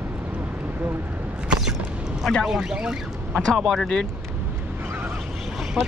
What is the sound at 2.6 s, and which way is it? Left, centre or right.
Speech, centre.